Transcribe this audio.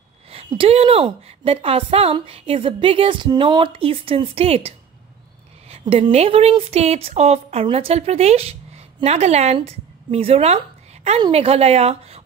Do you know that Assam is the biggest northeastern state? The neighboring states of Arunachal Pradesh, Nagaland, Mizoram and Meghalaya.